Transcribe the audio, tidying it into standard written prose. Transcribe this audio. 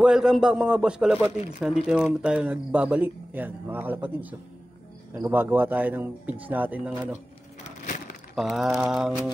Welcome back mga boss kalapatids. Nandito naman tayo nagbabalik. Ayan mga kalapatids. Oh. Gumagawa tayo ng feeds natin ng ano, pang